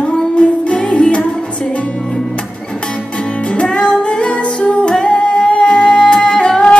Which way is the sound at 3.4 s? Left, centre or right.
Left.